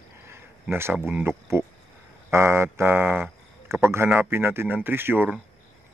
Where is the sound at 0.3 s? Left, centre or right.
Right.